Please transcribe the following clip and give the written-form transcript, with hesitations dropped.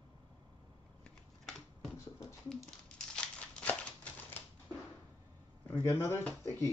Looks like that's good. And we got another thickie.